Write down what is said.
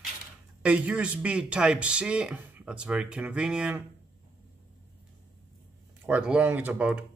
A USB Type-C, that's very convenient. Quite long, it's about